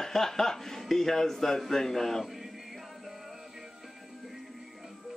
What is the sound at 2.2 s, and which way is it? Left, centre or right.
Music, centre.